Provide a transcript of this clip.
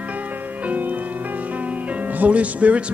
The Holy Spirit's